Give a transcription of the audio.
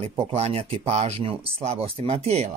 Poklanjati pažnju slabostima tijela.